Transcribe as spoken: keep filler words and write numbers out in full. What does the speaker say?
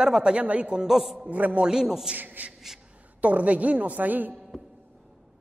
Batallando ahí con dos remolinos, torbellinos ahí.